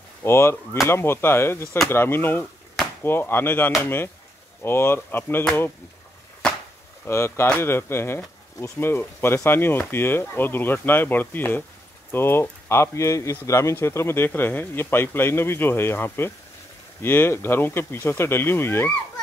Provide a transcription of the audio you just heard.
और विलंब होता है, जिससे ग्रामीणों को आने जाने में और अपने जो कार्य रहते हैं उसमें परेशानी होती है और दुर्घटनाएं बढ़ती है। तो आप ये इस ग्रामीण क्षेत्र में देख रहे हैं, ये पाइपलाइनें भी जो है यहाँ पे ये घरों के पीछे से डली हुई है।